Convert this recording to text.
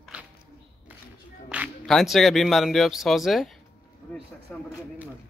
Qanchaga bermadim deyapsiz hozir? 181 ga bermadim.